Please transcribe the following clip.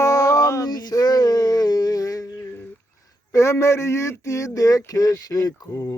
মিশে, প্রেমের ইতি দেখে শেখো।